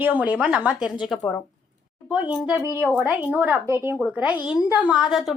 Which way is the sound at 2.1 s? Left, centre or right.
Centre.